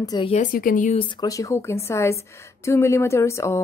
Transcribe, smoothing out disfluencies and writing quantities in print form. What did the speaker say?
Yes, you can use crochet hook in size 2 millimeters or